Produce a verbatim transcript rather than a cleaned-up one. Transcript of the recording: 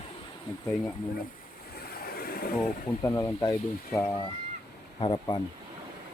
Nagpahinga muna. O punta na lang tayo doon sa harapan.